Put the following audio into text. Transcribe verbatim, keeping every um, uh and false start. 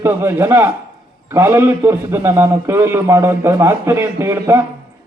ಜನ ಕಾಲಲ್ಲಿ ತೋರಿಸಿದ್ದನ್ನ ನಾನು ಕೈಯಲ್ಲಿ ಮಾಡುವಂತವನು ಆಗ್ತೀನಿ ಅಂತ ಹೇಳ್ತಾ.